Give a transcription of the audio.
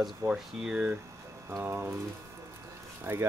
Reservoir here. I got